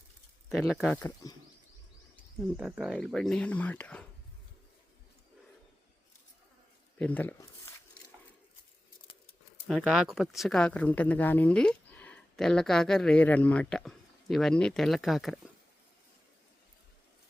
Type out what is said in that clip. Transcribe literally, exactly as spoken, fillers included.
తెల్ల కాకర అంతా కాయలు పడినాయి అన్నమాట. పిందెలు. మనకు ఆకుపచ్చ కాకర ఉంటుంది కానివ్వండి, తెల్ల కాకర రేర్ అనమాట. ఇవన్నీ తెల్ల కాకర.